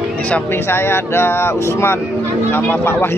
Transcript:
Di samping saya ada Usman sama Pak Wahyu.